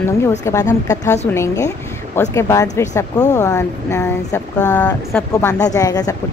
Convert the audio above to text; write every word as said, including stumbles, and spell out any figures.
बांधूंगी, उसके बाद हम कथा सुनेंगे, उसके बाद फिर सबको सबका सबको बांधा जाएगा, सबको।